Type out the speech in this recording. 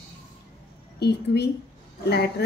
Equilateral.